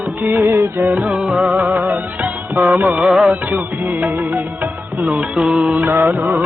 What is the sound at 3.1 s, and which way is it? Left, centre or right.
Music, centre.